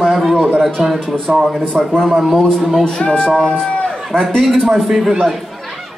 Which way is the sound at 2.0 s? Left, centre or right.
Centre.